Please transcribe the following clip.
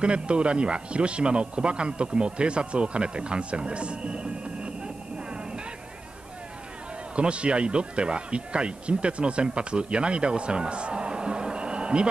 ネット裏には広島の古葉監督も偵察を兼ねて観戦です。この試合、ロッテは1回近鉄の先発柳田を攻めます。2番。